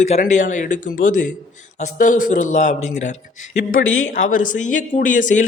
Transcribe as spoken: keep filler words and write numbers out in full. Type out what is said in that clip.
கரண்டியால் எடுக்கும்போது அஸ்தகுஃபிருல்லா அப்படிங்கிறார். இப்படி அவர் செய்யக்கூடிய செயல்.